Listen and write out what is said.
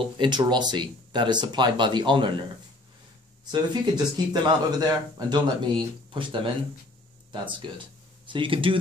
Interossei that is supplied by the ulnar nerve. So if you could just keep them out over there and don't let me push them in, that's good. So you can do